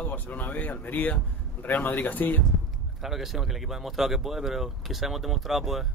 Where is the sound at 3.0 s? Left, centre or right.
Centre.